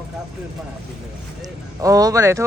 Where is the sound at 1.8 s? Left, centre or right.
Centre.